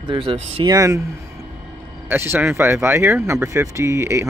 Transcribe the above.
There's a CN SD75I here, number 5800.